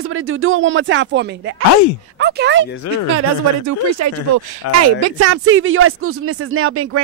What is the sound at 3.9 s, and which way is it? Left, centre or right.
Speech, right.